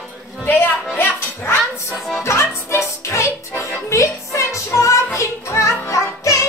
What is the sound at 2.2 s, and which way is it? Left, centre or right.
Music, left.